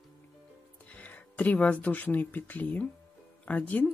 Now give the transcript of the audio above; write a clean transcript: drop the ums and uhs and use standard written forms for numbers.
3 воздушные петли, 1,